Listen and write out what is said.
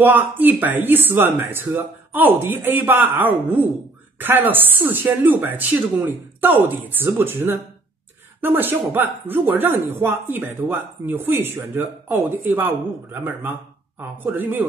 花110万买车，奥迪 A8L 55开了4670公里，到底值不值呢？那么小伙伴，如果让你花100多万，你会选择奥迪 A8 55版本吗？啊，或者就没有。